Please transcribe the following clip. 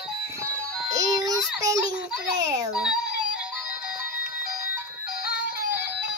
E o espelhinho pra ela.